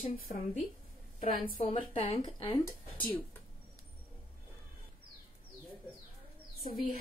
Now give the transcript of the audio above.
From the transformer tank and tube. So we